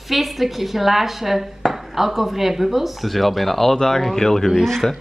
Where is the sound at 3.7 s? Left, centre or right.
Centre.